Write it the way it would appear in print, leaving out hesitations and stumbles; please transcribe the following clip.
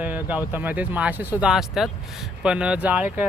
गवतामध्येच मासे सुद्धा असतात, पण जाळे.